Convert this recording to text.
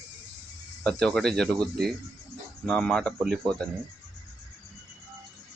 ప్రతి ఒక్కటి జరుగుద్ది, నా మాట పొల్లిపోదని.